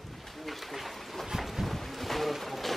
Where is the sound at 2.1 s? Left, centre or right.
Centre.